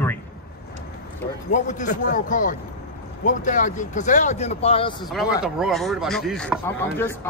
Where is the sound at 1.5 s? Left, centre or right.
Left.